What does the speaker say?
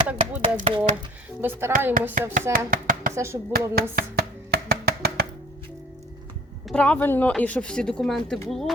Так буде, бо стараємося все, щоб було в нас правильно і щоб всі документи було.